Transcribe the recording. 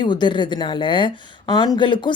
உதிர்றதுனால ஆண்களுக்கும்.